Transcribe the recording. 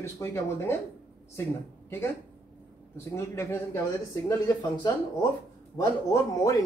इसको ही क्या बोल देंगे, सिग्नल। ठीक है, तो सिग्नल की डेफिनेशन क्या बताई थी, signal is a function of one or more।